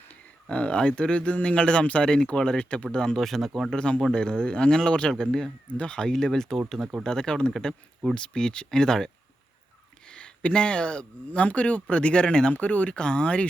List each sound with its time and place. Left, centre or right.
0.4 s speech: left
3.2 s speech: centre
3.8 s speech: left
10.1 s a sound: centre
11.3 s speech: left
12.5 s speech: left